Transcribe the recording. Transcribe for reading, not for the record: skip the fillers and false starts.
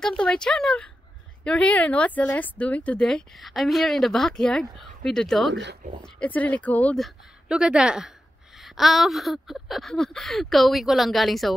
Welcome to my channel. You're here and what's Celeste doing today? I'm here in the backyard with the dog. It's really cold. Look at that. Kauwi ko lang galing sa